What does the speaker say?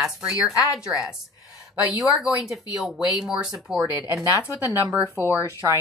Ask for your address. But you are going to feel way more supported. And that's what the number 4 is trying.